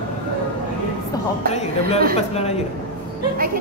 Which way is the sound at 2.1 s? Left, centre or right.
Centre.